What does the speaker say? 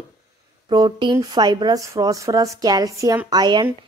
Protein, fibrous, phosphorus, calcium, iron.